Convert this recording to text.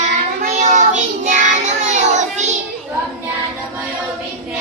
ज्ञानमयो विज्ञानमयोऽसि. त्वं ज्ञानमयो.